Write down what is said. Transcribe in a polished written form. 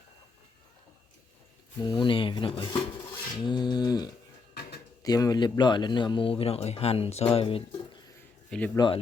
หมูแน่พี่น้องเอ้ย นี่ เตรียมไว้เรียบร้อยแล้วเนื้อหมูพี่น้องเอ้ย หั่นซอยไว้เรียบร้อย